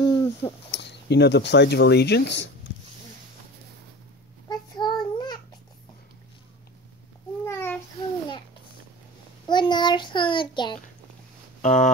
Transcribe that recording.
You know the Pledge of Allegiance? What song next? Another song next. Another song again.